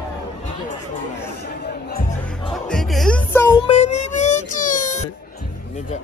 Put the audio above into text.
Nigga, it's so many bitches. Nigga.